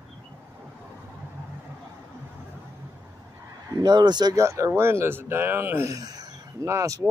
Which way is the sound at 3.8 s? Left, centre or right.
Right.